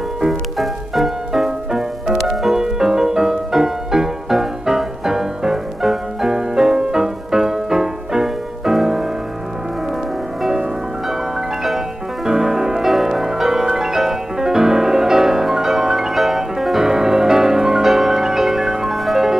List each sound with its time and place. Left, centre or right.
0.2 s music: centre
11.1 s music: centre